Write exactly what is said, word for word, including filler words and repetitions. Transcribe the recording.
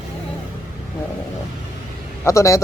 เออเอาตัวไหน